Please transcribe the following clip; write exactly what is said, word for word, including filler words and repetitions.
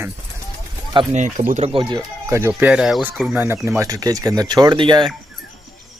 अपने कबूतरों को जो का जो पेयर है उसको भी मैंने अपने मास्टर केज के अंदर छोड़ दिया है।